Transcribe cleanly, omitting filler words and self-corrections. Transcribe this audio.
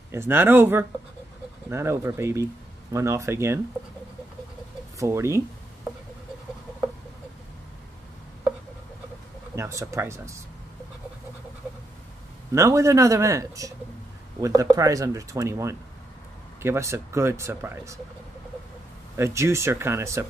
It's not over. Not over, baby. One off again. 40. Now surprise us. Not with another match. With the prize under 21. Give us a good surprise. A juicer kind of surprise.